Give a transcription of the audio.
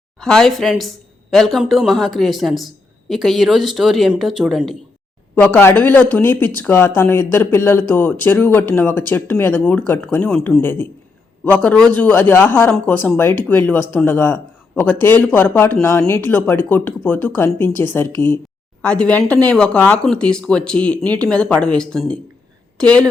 Hi friends, welcome to Maha Creations. ఇక ఈరోజు story ఏమిటో చూడండి. ఒక అడవిలో తుని పిచ్చుక తన ఇద్దరు పిల్లలతో చెరువు గట్టున ఒక చెట్టు మీద గూడు కట్టుకొని ఉంటుండేది. ఒకరోజు అది ఆహారం కోసం బయటికి వెళ్ళి వస్తుండగా ఒక తేలు పొరపాటున నీటిలో పడి కొట్టుకుపోతూ కనిపించేసరికి అది వెంటనే ఒక ఆకును తీసుకువచ్చి నీటి మీద పడవేస్తుంది. తేలు.